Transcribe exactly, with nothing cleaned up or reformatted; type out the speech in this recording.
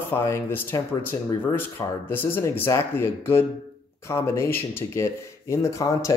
This Temperance in reverse card. This isn't exactly a good combination to get in the context.